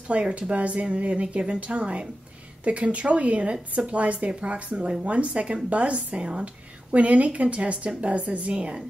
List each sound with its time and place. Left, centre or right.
0.1 s a woman's voice: right